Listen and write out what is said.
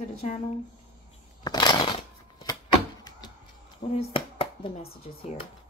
To the channel. What is the messages here?